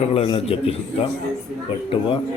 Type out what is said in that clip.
ಮಂತ್ರಗಳನ್ನು ಜಪಿಸುತ್ತಾ ಪಟ್ಟುವ.